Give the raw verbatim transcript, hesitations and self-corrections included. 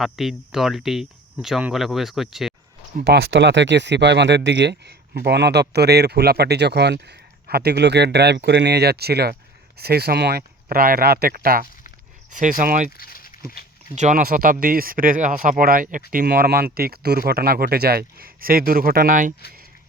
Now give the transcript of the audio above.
হাতির দলটি জঙ্গলে প্রবেশ করছে। বাঁশতলা থেকে সিপাই বাঁধের দিকে বন দপ্তরের ফুলাপাটি যখন হাতিগুলোকে ড্রাইভ করে নিয়ে যাচ্ছিল, সেই সময় প্রায় রাত একটা। সেই সময় জনশতাব্দী এক্সপ্রেস আসা পড়ায় একটি মর্মান্তিক দুর্ঘটনা ঘটে যায়। সেই দুর্ঘটনায়।